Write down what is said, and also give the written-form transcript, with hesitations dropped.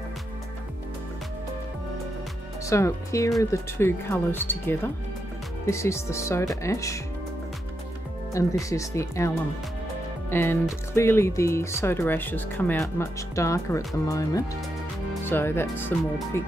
So here are the two colours together. This is the soda ash and this is the alum. And clearly the soda ash has come out much darker at the moment, so that's the more